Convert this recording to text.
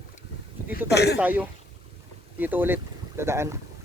So dito talaga tayo. Dito ulit dadaan.